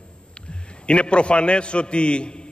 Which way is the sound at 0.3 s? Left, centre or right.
Left.